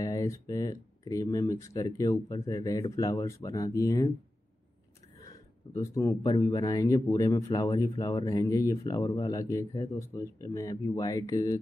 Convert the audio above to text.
है। इस पर क्रीम में मिक्स करके ऊपर से रेड फ्लावर्स बना दिए हैं दोस्तों। ऊपर भी बनाएंगे, पूरे में फ्लावर ही फ्लावर रहेंगे। ये फ्लावर वाला केक है दोस्तों। इस पर मैं अभी वाइट।